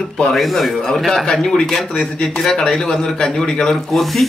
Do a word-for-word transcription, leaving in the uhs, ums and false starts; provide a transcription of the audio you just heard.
പറയുന്നറിയോ, അവർക്ക് ആ കഞ്ഞി കുടിക്കാൻ ത്രേസ്യ ചേച്ചിയുടെ കടയിൽ വന്നൊരു കഞ്ഞി കുടിക്കാനുള്ള ഒരു കൊതി.